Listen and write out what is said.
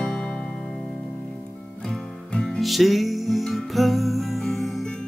She put.